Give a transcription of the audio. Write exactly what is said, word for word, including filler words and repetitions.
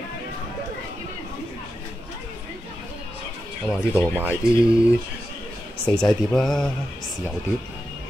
咁啊，呢度賣啲四仔碟啦、豉油碟。